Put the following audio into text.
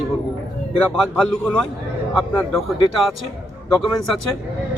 করবো। এরা বাঘ ভাল্লুকও নয়, আপনার ডেটা আছে, ডকুমেন্টস আছে।